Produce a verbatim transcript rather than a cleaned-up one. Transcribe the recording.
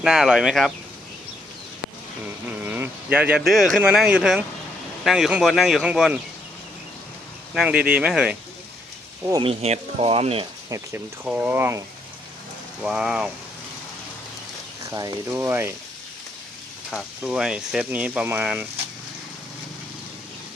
น่าอร่อยไหมครับ อือหืออย่าอย่าดื้อขึ้นมานั่งอยู่เถิง นั่งอยู่ข้างบนนั่งอยู่ข้างบน นั่งดีๆไหมเฮ้ย โอ้มีเห็ดพร้อมเนี่ย เห็ดเข็มทอง ว้าว ไข่ด้วย ผักด้วย เซตนี้ประมาณ